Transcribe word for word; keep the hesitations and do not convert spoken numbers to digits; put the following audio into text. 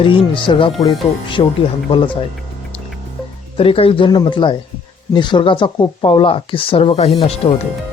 तरीही निसर्गापुढे तो शेवटी हतबलच आहे. तर एका युजरनं म्हटलं आहे, निसर्गाचा कोप पावला की सर्व काही नष्ट होते.